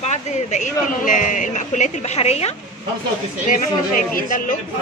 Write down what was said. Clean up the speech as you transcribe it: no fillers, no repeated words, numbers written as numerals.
بعض بقية المأكولات البحرية زي ما إحنا شايفين ده اللب.